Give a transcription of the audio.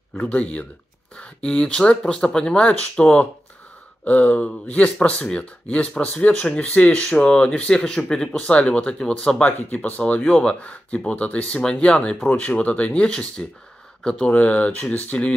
Людоеды. И человек просто понимает, что есть просвет. Есть просвет, что не всех еще перекусали вот эти вот собаки типа Соловьева, типа вот этой Симоньяна и прочей вот этой нечисти, которая через телевизор.